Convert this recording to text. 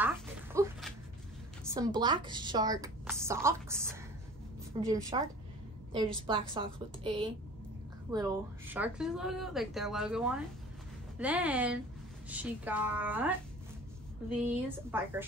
Some black shark socks from Gymshark. They're just black socks with a little shark logo, like their logo on it. Then she got these biker